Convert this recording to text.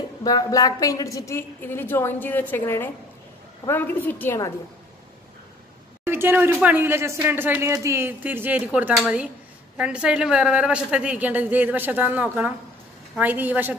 Black paint അടിച്ചിട്ട് ഇതിൽ join ചെയ്ത് വെച്ചേക്കണേണ്. അപ്പോൾ നമുക്കിത് ഫിറ്റ് ചെയ്യണം ആദ്യം. ഫിറ്റ് ചെയ്യാൻ ഒരു പണിയില്ല, ജസ്റ്റ് രണ്ട് സൈഡിൽ ഇങ്ങനെ തിരിച്ച് കയറ്റി കൊടുത്താൽ മതി. രണ്ട് സൈഡിലും വേറെ വേറെ വശത്താണ് തിരിക്കേണ്ടത്. ഇത് ഏത് വശത്താണെന്ന് നോക്കണം. ഇത് ഈ വശത്ത്.